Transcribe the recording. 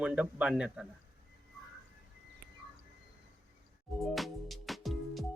मंडप बांधण्यात आला.